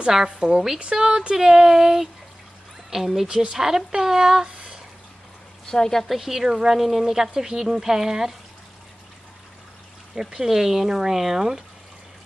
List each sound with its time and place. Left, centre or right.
0.1 s a woman's voice: centre
3.3 s speech: centre
5.7 s a woman's voice: centre
6.0 s speech: centre
10.1 s speech: centre